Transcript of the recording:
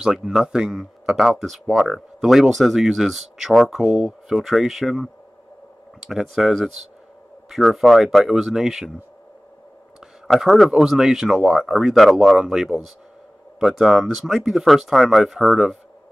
Like nothing about this water. The label says it uses charcoal filtration, and it says it's purified by ozonation. I've heard of ozonation a lot. I read that a lot on labels. But this might be the first time I've heard of